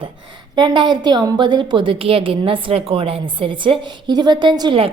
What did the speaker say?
2009-ൽ പുതുക്കിയ Guinness record അനുസരിച്ച് 25.